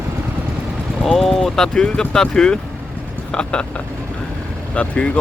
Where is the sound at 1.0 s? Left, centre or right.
Centre.